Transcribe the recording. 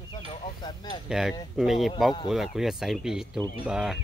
Mej yeej paub kuv lawm, kuv yog Xaiv Npis tus.